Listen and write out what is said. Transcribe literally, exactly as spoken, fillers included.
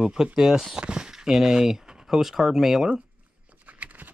We'll put this in a postcard mailer.